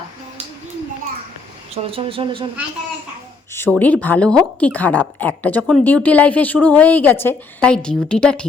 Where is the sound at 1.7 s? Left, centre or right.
Right.